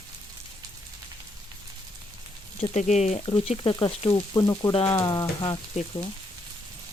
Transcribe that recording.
ಜೊತೆಗೆ ರುಚಿಗೆ ತಕ್ಕಷ್ಟು ಉಪ್ಪನ್ನು ಕೂಡ ಹಾಕಬೇಕು.